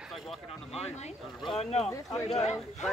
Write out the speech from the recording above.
Like walking on a line. On a rope. No, I'm done.